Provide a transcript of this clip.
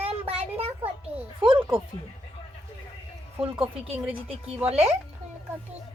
বাঁধাকপি। ফুলকপি। ফুলকপিকে ইংরেজিতে কি বলে? ফুলকপি।